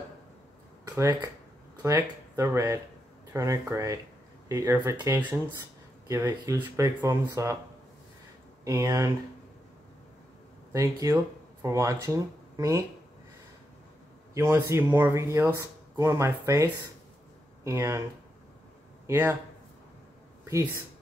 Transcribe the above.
Click the red, turn it gray, hit notifications, give a huge big thumbs up, and thank you for watching me. You want to see more videos, go on my face, and yeah, peace.